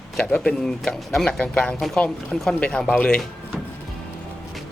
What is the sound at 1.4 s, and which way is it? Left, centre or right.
Speech, centre.